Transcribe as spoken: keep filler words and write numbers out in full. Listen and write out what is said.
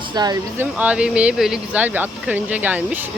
Arkadaşlar, bizim A V M'ye böyle güzel bir atlı karınca gelmiş.